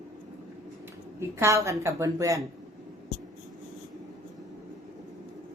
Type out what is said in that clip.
กินข้าวกันกับเพื่อนๆ